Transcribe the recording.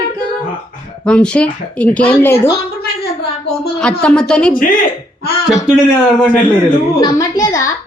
వంశీ, ఇంకేం లేదు. కాంప్రమైజ్ రా కోమలు. అత్తమ్మతోని ఛీ! చెప్తుండే నేను అర్థం కావట్లేదు. నువ్వు. నమ్మట్లేదా?